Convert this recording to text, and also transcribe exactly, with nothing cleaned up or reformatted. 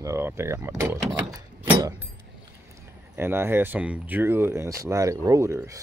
No, I think I got my doors locked. Yeah. And I had some drilled and slotted rotors.